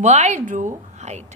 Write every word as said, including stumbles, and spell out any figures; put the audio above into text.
Wide row height.